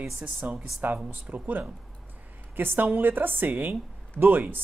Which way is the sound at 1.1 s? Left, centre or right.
Right.